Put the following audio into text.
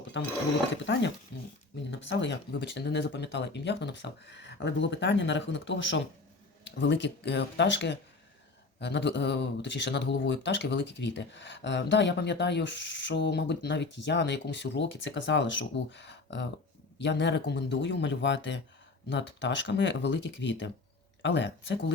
Там було таке питання, ну, мені написали, я, вибачте, не запам'ятала ім'я, хто написав, але було питання на рахунок того, що великі пташки, точніше, над головою пташки великі квіти. Да, я пам'ятаю, що, мабуть, навіть я на якомусь уроці це казала, що я не рекомендую малювати над пташками великі квіти. Але це коли